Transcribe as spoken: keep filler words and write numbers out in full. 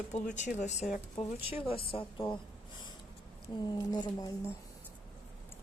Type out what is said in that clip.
Получилося, як получилося, то м, нормально.